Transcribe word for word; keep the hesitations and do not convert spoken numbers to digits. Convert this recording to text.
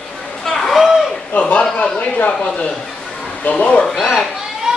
Oh, modified leg drop on the, the lower back.